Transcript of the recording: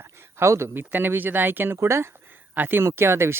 ಹೌದು, ಬಿತ್ತನೆ ಬೀಜದ ಆಯ್ಕೆಯನ್ನು ಕೂಡ ಅತಿ ಮುಖ್ಯವಾದ ವಿಷಯ.